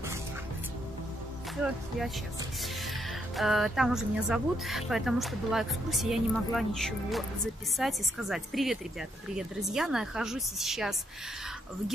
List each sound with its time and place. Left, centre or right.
3.3 s a woman's voice: centre